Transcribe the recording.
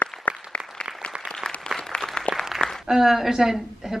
Er zijn